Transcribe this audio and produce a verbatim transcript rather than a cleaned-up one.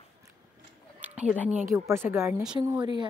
ये धनिया के ऊपर से गार्निशिंग हो रही है।